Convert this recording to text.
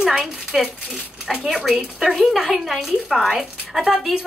$9.50. I can't read. $39.95. I thought these